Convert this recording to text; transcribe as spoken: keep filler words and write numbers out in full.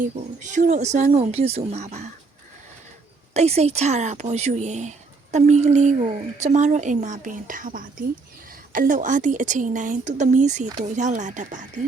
ကိုရှုတို့အစွမ်းကုန်ပြုစုမှာပါ။သိပ်စိတ်ချတာပေါ့ရှုရဲ့။သမီးကလေးကိုကျမတို့အိမ်မှာပင်ထားပါသည်။အလုပ်အားသည့်အချိန်တိုင်းသူ့သမီးဆီသို့ရောက်လာတတ်ပါသည်။